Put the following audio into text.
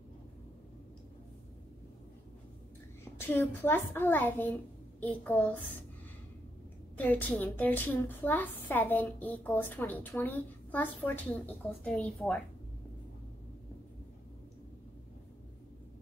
2 plus 11 equals 13. 13 plus 7 equals 20. 20 plus 14 equals 34.